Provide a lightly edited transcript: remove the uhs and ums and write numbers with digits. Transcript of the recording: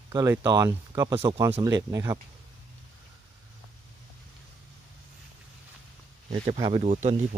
ก็เลยตอนก็ประสบความสำเร็จนะครับ เดี๋ยวจะพาไปดูต้นที่ผม